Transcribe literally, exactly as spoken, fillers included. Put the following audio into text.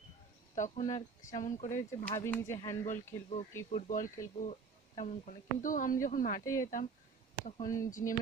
তখন আর সেমন করে যে ভাবিনি যে হ্যান্ডবল খেলবো কি ফুটবল খেলবো তেমন কোনো। কিন্তু আমি যখন মাঠে যেতাম তখন যিনি আমার।